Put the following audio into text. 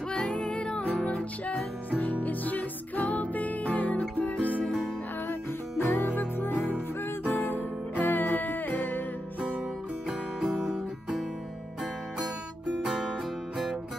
Weight on my chest. It's just called being a person. I never planned for this.